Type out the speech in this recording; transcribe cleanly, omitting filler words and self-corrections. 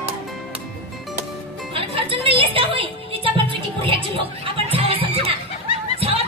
घर घर जुन में लेस का होई, ई चपर चुकी बुढ़िया जुन हो, अपन छावा सम्झना। छावा।